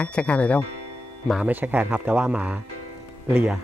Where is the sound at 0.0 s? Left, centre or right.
Centre.